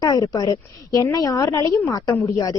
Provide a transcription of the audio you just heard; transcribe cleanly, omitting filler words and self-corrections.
இருப்பாரு. என்ன யாருனாலையும் மாத்த முடியாது.